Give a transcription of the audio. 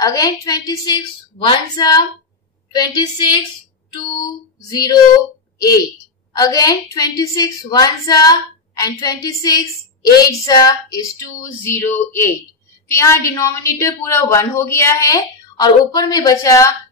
Again 26 ones are 26 2 0 8. Again 26 ones are and 26 eights are is 208. तो यहाँ denominator पूरा 1 हो गया है और ऊपर में बचा।